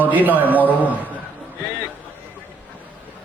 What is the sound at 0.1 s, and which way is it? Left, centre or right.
Speech, right.